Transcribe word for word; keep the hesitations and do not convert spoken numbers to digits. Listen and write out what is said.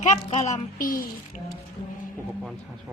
ครับกะหล่ำปี อุปกรณ์ชาช